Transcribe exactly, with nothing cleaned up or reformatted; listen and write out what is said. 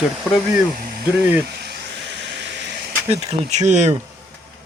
Провів дріт, підключив.